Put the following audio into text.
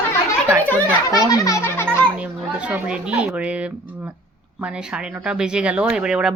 তারপর দেখো মানে ওদের সব রেডি। এবারে মানে 9:30 বেজে গেল। এবারে ওরা।